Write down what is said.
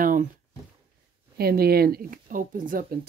And then it opens up in